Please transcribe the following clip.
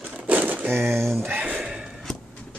And